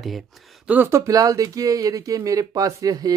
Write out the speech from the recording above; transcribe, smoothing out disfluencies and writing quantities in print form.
हैं। तो दोस्तों फिलहाल देखिए, ये देखिए मेरे पास ये।